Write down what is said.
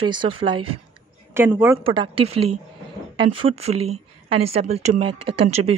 Phase of life, can work productively and fruitfully, and is able to make a contribution.